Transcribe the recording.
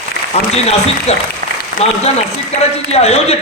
आमची नाशिककर, मग आमच्या नाशिककराची जी आयोजक.